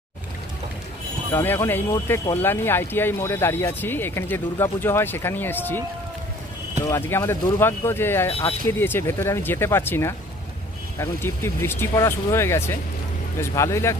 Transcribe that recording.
তো আমি এখন এই মুহূর্তে কল্যাণী আইটিআই মোড়ে দাঁড়িয়ে আছি। এখানে যে দুর্গাপুজো হয় সেখানেই এসেছি। তো আজকে আমাদের দুর্ভাগ্য যে আটকে দিয়েছে, ভেতরে আমি যেতে পারছি না। এখন টিপ টিপ বৃষ্টি পড়া শুরু হয়ে গেছে, বেশ ভালোই লাগছে।